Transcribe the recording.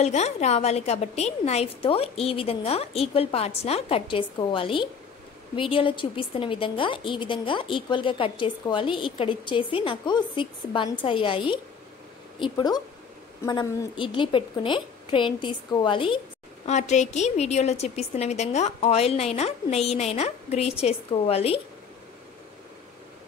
ఈక్వల్గా రావాలి కాబట్టి నైఫ్తో ఈ విధంగా ఈక్వల్ పార్ట్స్లా కట్ చేసుకోవాలి. వీడియోలో చూపిస్తున్న విధంగా ఈ విధంగా ఈక్వల్గా కట్ చేసుకోవాలి. ఇక్కడ ఇచ్చేసి నాకు 6 బన్స్ అయ్యాయి. ఇప్పుడు మనం ఇడ్లీ పెట్టుకునే ట్రేని తీసుకోవాలి. ఆ ట్రేకి వీడియోలో చూపిస్తున్న విధంగా ఆయిల్నైనా నెయ్యినైనా గ్రీస్ చేసుకోవాలి.